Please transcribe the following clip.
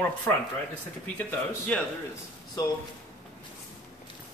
Up front, right? Let's take a peek at those. Yeah, there is. So.